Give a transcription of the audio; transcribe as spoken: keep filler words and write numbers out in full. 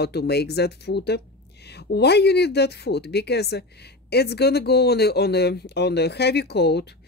To make that foot. Why you need that foot? Because it's gonna go on a, on a, on a heavy coat.